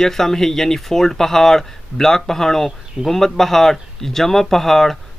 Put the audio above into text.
अक़साम है, यानी फोल्ड पहाड़, ब्लॉक पहाड़ों, गुम्बद पहाड़, जमा पहाड़।